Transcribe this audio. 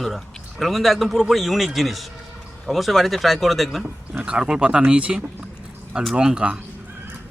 বন্ধুরা, এগুলো কিন্তু একদম পুরোপুরি ইউনিক জিনিস, অবশ্যই বাড়িতে ট্রাই করে দেখবেন। খারকোল পাতা নিয়েছি আর লঙ্কা।